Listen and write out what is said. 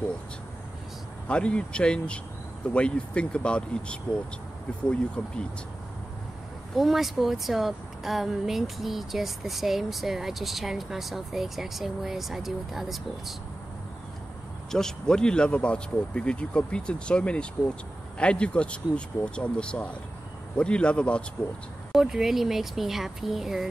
Sport. How do you change the way you think about each sport before you compete? All my sports are mentally just the same, so I just challenge myself the exact same way as I do with the other sports. Josh, what do you love about sport? Because you compete in so many sports and you've got school sports on the side. What do you love about sport? Sport really makes me happy. And